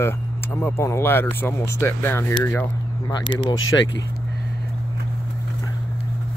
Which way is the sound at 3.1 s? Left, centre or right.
Left.